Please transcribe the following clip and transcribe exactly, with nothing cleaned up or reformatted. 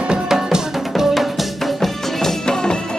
(no speech)